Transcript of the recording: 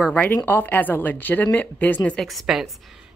Writing off as a legitimate business expense.